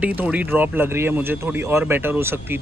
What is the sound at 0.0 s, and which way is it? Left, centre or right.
Speech, centre.